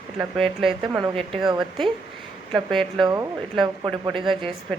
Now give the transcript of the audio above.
ఇట్లా ప్లేట్లో అయితే మనం గట్టిగా ఒత్తి ఇట్లా ప్లేట్లో ఇట్లా పొడి పొడిగా చేసి.